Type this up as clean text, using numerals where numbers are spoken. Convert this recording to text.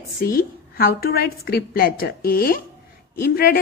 See how to write script letter A. In red.